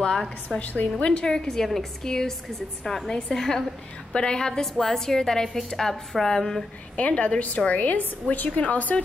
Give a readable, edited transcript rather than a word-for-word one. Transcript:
Black, especially in the winter, because you have an excuse because it's not nice out. But I have this blouse here that I picked up from & Other Stories, which you can also